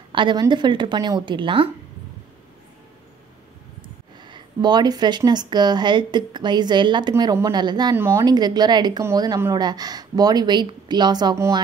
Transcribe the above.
அதை வந்து ஃபில்ட்ரு பண்ணி ஊற்றிடலாம். பாடி ஃப்ரெஷ்னஸ்க்கு, ஹெல்த்துக்கு வைஸ் எல்லாத்துக்குமே ரொம்ப நல்லது. அண்ட் மார்னிங் ரெகுலராக எடுக்கும் போது நம்மளோட body weight loss ஆகும்.